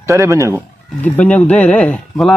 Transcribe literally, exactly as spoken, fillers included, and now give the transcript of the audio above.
तेरे बन्ने को बन्ने को दे रे भला।